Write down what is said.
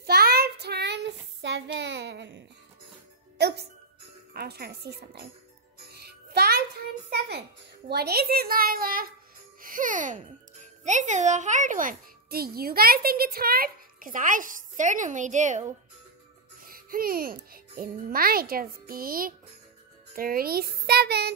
5 times 7. Oops, I was trying to see something. 5 times 7. What is it, Lila? This is a hard one. Do you guys think it's hard? Because I certainly do. It might just be 37.